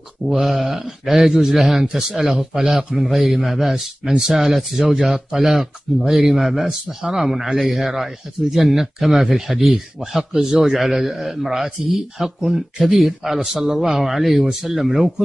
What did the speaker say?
ولا يجوز لها أن تسأله الطلاق من غير ما بأس. من سألت زوجها الطلاق من غير ما بأس فحرام عليها رائحة الجنة كما في الحديث. وحق الزوج على امرأته حق كبير، قال صلى الله عليه وسلم: لو